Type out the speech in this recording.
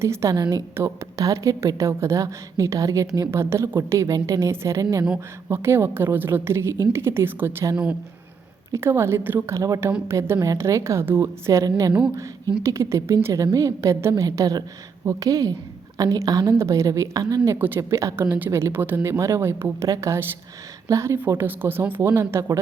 తీస్తానని target పెట్టావు కదా, నీ టార్గెట్ని బద్దలు కొట్టి వెంటనే శరణ్యను ఒకే ఒక్క రోజులో తిరిగి ఇంటికి తీసుకొచ్చాను. ఇక వాళ్ళిద్దరూ కలవటం పెద్ద మ్యాటరే కాదు, శరణ్యను ఇంటికి తెప్పించడమే పెద్ద మ్యాటర్. ఓకే అని ఆనంద భైరవి అనన్యకు చెప్పి అక్కడి నుంచి వెళ్ళిపోతుంది. మరోవైపు ప్రకాష్ లహరి ఫొటోస్ కోసం ఫోన్ అంతా కూడా.